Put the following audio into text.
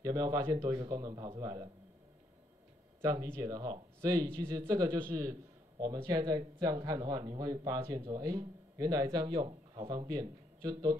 有没有发现多一个功能跑出来了？这样理解了哈。所以其实这个就是我们现在在这样看的话，你会发现说，哎，原来这样用好方便，就都。